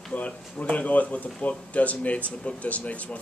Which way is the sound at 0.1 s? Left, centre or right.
Left.